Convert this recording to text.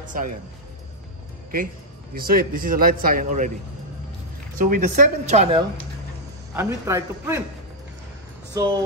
Cyan. Okay, you saw it. This is a light cyan already. So with the 7 channel, and we try to print. So.